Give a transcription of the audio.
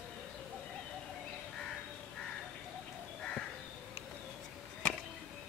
(no speech)